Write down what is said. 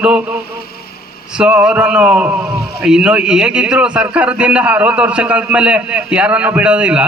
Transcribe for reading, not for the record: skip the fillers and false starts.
So ಅವರನ್ನು ಇನ್ನು ಹೇಗಿದ್ರು ಸರ್ಕಾರದಿಂದ 60 ವರ್ಷ ಕಳೆದ ಮೇಲೆ ಯಾರನ್ನು ಬಿಡೋದಿಲ್ಲ.